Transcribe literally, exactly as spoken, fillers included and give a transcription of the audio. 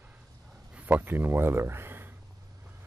Fucking weather.